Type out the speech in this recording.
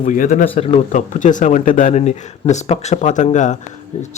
ఏదైనా సరే నువ్వు తప్పు చేసావంటే దానిని నిష్పక్షపాతంగా.